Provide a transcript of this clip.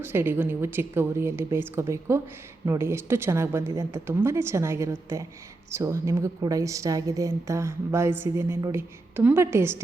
ಸೈಡಿಗೂ ನೀವು ಚಿಕ್ಕ ಉರಿಯಲ್ಲಿ ಬೇಯಿಸ್ಕೋಬೇಕು. ನೋಡಿ ಎಷ್ಟು ಚೆನ್ನಾಗಿ ಬಂದಿದೆ ಅಂತ, ತುಂಬಾ ಚೆನ್ನಾಗಿರುತ್ತೆ. ಸೊ ನಿಮಗೂ ಕೂಡ ಇಷ್ಟ ಆಗಿದೆ ಅಂತ ಭಾವಿಸಿದ್ದೇನೆ. ನೋಡಿ, ತುಂಬ ಟೇಸ್ಟಿ.